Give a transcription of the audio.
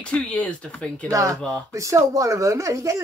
2 years to think it over. But sell one of them and you get